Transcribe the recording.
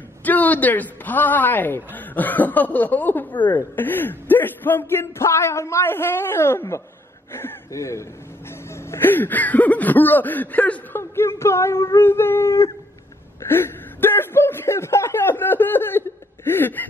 Dude, there's pie all over. There's pumpkin pie on my ham. Dude. Bro, there's pumpkin pie over there. There's pumpkin pie on the hood.